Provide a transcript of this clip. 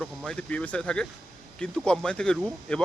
কোম্পানিতে পিএফএসআই থাকে, কিন্তু কোম্পানি থেকে রুম এবং